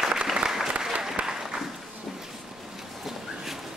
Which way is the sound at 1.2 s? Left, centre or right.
Right.